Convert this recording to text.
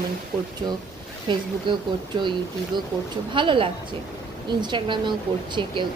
Comment করছো, ফেসবুকেও করছো, ইউটিউবেও করছো, ভালো লাগছে। ইনস্টাগ্রামেও করছে কেউ।